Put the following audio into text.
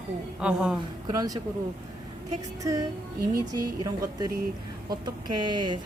뭐 그런 식으로 텍스트, 이미지 이런 것들이 어떻게.